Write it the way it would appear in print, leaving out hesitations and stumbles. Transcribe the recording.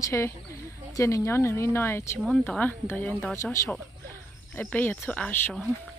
Chế chế này nhỏ nữa đi nói chỉ muốn đó đó yên đó cho sổ ai bây giờ chú á sổ.